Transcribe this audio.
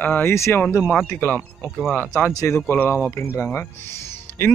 ஈஸியாக வந்து மாற்றிக்கலாம், ஓகேவா? சார்ஜ் செய்து கொள்ளலாம் அப்படின்றாங்க.